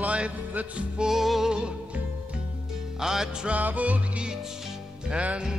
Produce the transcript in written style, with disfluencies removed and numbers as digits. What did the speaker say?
Life that's full. I traveled each and